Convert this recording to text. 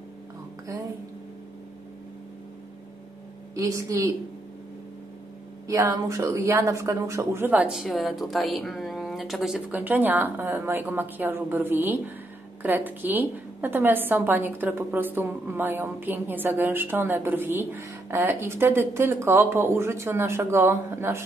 Ok. Jeśli ja na przykład muszę używać tutaj czegoś do wykończenia mojego makijażu brwi, kredki, natomiast są panie, które po prostu mają pięknie zagęszczone brwi i wtedy tylko po użyciu naszego